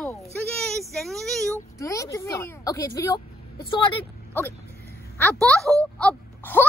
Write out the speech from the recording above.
So guys, end the video. Delete the video. Okay, it's video. It started. Okay. A butthole, a